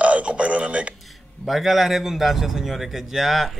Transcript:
Al compañero Nene. Valga la redundancia, señores, que ya